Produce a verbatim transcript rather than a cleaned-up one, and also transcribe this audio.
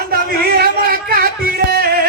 அந்த வீரமலை காட்டிலே.